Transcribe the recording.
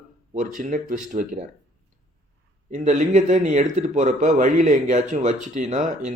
ஒரு சின்ன ட்விஸ்ட் வைக்கிறார். இந்த லிங்கத்தை நீ எடுத்துகிட்டு போகிறப்ப வழியில் எங்கேயாச்சும் வச்சிட்டீன்னா